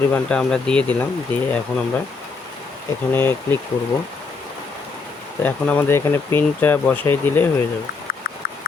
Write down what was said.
পরিমাণটা আমরা দিয়ে দিলাম, দিয়ে এখন আমরা এখানে ক্লিক করব। তো এখন আমাদের এখানে পিনটা বসাই দিলে হয়ে যাবে।